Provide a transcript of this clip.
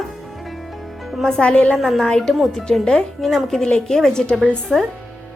മസാലയെല്ലാം നന്നായിട്ട് മൂത്തിട്ടുണ്ട്. ഇനി നമുക്കിതിലേക്ക് വെജിറ്റബിൾസ്